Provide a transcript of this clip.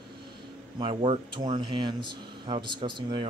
My work-torn hands, how disgusting they